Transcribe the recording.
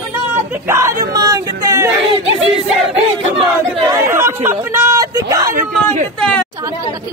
अपना अधिकार मांगते, नहीं किसी से भीख मांगते, हम अपना अधिकार मांगते।